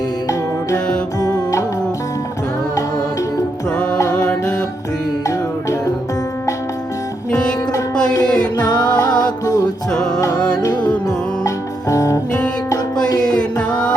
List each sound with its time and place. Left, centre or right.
1.2 s music: left
4.1 s music: centre
7.3 s music: centre
8.5 s music: left
10.3 s music: centre
10.6 s music: left
11.4 s music: left
13.2 s music: centre